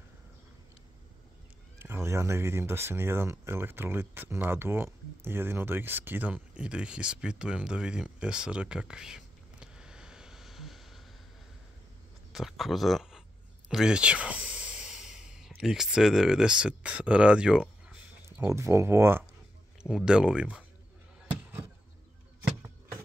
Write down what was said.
Ali ja ne vidim da se nijedan elektrolit naduo, jedino da ih skidam i da ih ispitujem da vidim SR kakav je. Tako da vidjet ćemo. XC90 radio od Volvoa u delovima.